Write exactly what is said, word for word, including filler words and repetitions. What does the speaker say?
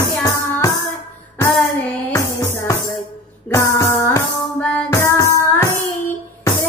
प्यार। अरे सब गाँव बधाई।